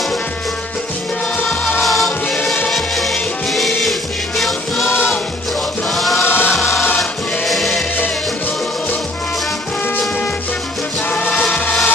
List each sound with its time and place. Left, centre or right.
1.8 s music: centre
4.8 s music: left
5.9 s chant: centre
6.2 s music: left
6.5 s music: centre
7.0 s choir: centre
11.1 s music: left